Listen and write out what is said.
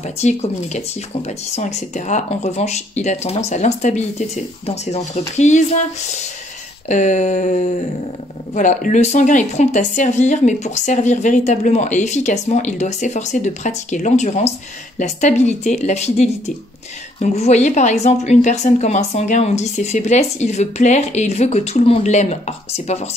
Empathique, communicatif, compatissant, etc. En revanche, il a tendance à l'instabilité dans ses entreprises. Voilà, le sanguin est prompt à servir, mais pour servir véritablement et efficacement, il doit s'efforcer de pratiquer l'endurance, la stabilité, la fidélité. Donc vous voyez par exemple une personne comme un sanguin, on dit ses faiblesses, il veut plaire et il veut que tout le monde l'aime. Alors c'est pas forcément